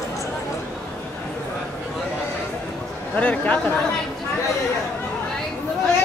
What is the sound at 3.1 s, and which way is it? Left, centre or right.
Speech, left.